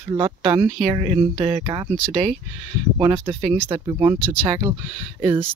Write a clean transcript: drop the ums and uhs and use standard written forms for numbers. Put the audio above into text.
A lot done here in the garden today. One of the things that we want to tackle is